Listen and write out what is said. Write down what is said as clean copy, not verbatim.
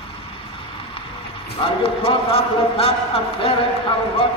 על יסוד החלטת עצרת האומות.